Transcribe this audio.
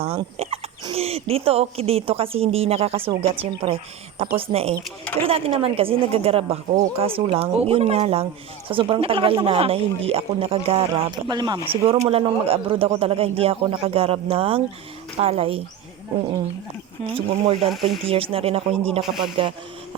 Dito okay dito kasi hindi nakakasugat syempre. Tapos na eh. Pero dati naman kasi nagagarab ako. Kaso lang, yun nga lang, sa sobrang tagal na na hindi ako nakagarab. Bali mama. Siguro mula nung mag-abroad ako talaga hindi ako nakagarab ng palay. So more than 20 years na rin ako hindi nakapag